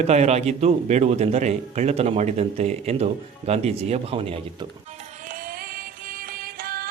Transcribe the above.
ಕಾಯರಾಗಿದ್ದು ಬೇಡುವುದೆಂದರೆ ಕಳ್ಳತನ ಮಾಡಿದಂತೆ ಎಂದು ಗಾಂಧೀಜಿಯ ಭಾವನೆಯಾಗಿತ್ತು.